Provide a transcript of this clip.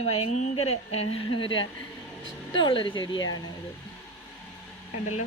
ഭയങ്കര ഒരു ഇഷ്ടമുള്ളൊരു ചെടിയാണ് ഇത്. കണ്ടല്ലോ.